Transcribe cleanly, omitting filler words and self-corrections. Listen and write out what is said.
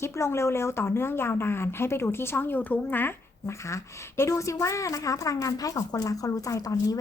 คลิปลงเร็วๆ ต่อเนื่องยาวนานให้ไปดูที่ช่อง YouTube นะคะ เดี๋ยวดูซิว่านะคะ พลังงานไพ่ของคนรักคนรู้ใจตอนนี้